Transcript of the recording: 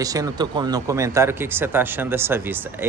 Deixa aí no comentário o que que você tá achando dessa vista.